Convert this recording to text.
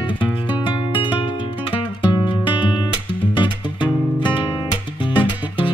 (no speech)